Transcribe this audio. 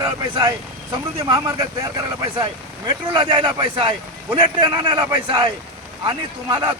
पैसा आहे, समृद्धी महामार्ग तयार करायला पैसा आहे, मेट्रोला द्यायला पैसा आहे, बुलेट ट्रेन आणायला पैसा आहे आणि तुम्हाला.